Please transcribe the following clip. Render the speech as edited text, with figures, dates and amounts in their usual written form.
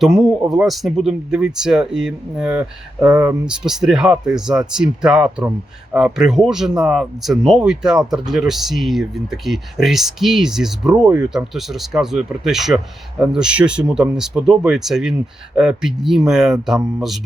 Тому, власне, будемо дивитися і спостерігати за цим театром Пригожина. Це новий театр для Росії. Він такий різкий, зі зброєю. Там хтось розказує про те, що щось йому там не сподобається, він підніме там зброю.